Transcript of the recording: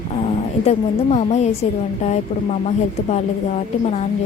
ఇంతకుముందు మా అమ్మ చేసేది వంట, ఇప్పుడు మా అమ్మ హెల్త్ బాగాలేదు కాబట్టి మా నాన్న.